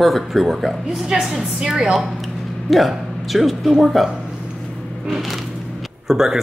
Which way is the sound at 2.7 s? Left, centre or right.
Centre.